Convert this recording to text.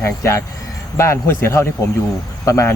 ห่างจากบ้านห้วยเสือเท่าที่ผมอยู่ประมาณ